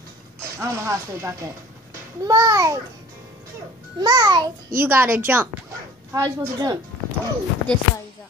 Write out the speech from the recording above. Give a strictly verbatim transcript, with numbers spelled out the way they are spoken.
I don't know how I still got that. Mud. Mud. You gotta jump. How are you supposed to jump? This how you jump.